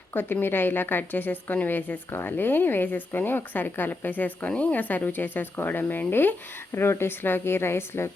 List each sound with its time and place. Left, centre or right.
0.1 s a woman's voice: left
2.0 s speech: left
2.3 s a woman's voice: left
4.4 s a woman's voice: left
6.7 s a woman's voice: left
7.2 s a woman's voice: left